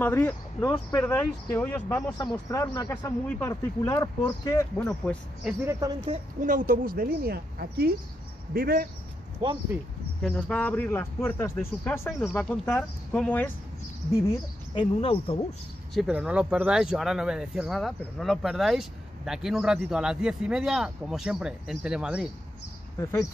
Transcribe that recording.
Madrid, no os perdáis que hoy os vamos a mostrar una casa muy particular porque, bueno, pues es directamente un autobús de línea. Aquí vive Juanpi, que nos va a abrir las puertas de su casa y nos va a contar cómo es vivir en un autobús. Sí, pero no lo perdáis, yo ahora no voy a decir nada, pero no lo perdáis de aquí en un ratito a las 10:30, como siempre, en Telemadrid. Perfecto.